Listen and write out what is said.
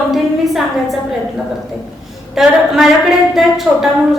दोन तीन मी सांगायचा प्रयत्न करते. तर माझ्याकडे एकदा एक छोटा मुलगा.